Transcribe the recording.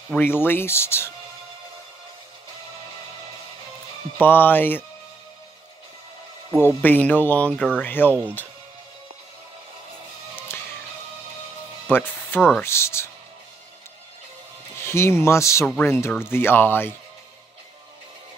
Released by will be no longer held. But first, he must surrender the eye.